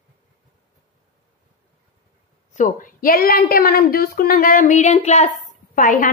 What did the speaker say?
So L అంటే మనం చూసుకున్నాం కదా, మీడియం క్లాస్ 500.